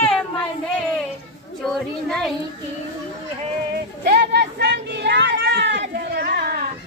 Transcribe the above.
मैंने चोरी नहीं की है। तेरे संग यारा जरा।